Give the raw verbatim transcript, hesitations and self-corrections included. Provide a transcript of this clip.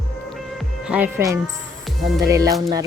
Hi friends, అందరు ఎలా ఉన్నారు?